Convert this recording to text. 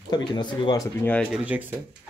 Tabii ki nasibi varsa, dünyaya gelecekse.